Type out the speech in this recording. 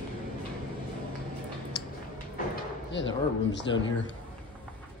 Yeah, the art room's down here.